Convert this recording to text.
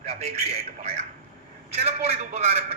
അപേക്ഷയായിട്ട് പറയാം. ചിലപ്പോൾ ഇത് ഉപകാരപ്പെട്ടു.